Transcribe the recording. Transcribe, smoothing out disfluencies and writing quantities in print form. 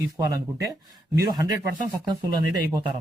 తీసుకోవాలనుకుంటే మీరు 100% సక్సెస్ఫుల్ అనేది అయిపోతారు.